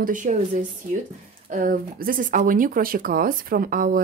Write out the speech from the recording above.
Want to show you this suit. This is our new crochet cars from our